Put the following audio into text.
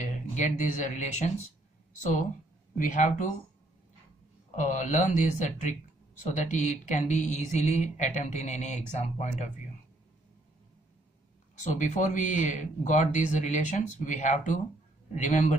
Get these relations. So we have to learn this trick so that it can be easily attempted in any exam point of view. So before we got these relations, we have to remember.